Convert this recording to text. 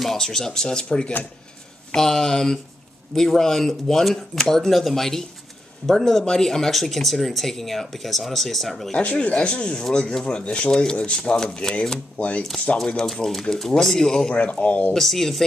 Monsters up, so that's pretty good. We run one Burden of the Mighty. Burden of the Mighty, I'm actually considering taking out because honestly, it's not really good. Actually, it's really good for initially, like, start of game, like stopping them from running you over at all. But see, the thing.